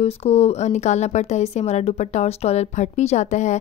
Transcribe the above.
उसको निकालना पड़ता है, इससे हमारा दुपट्टा और स्टॉलर फट भी जाता है।